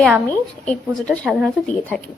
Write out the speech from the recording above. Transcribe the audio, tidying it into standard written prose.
আমি এই পুজোটা সাধারণত দিয়ে থাকি।